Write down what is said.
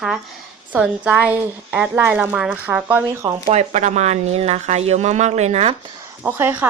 สนใจ add ไลน์เรามานะคะ ก็มีของปล่อยประมาณนี้นะคะ เยอะมากๆเลยนะ โอเคค่ะ